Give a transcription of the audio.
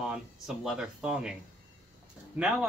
On some leather thonging. Now